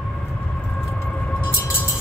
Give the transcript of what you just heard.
(no speech)